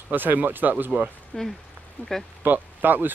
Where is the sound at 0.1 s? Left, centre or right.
Right.